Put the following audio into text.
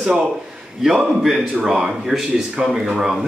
So young Binturong, here she's coming around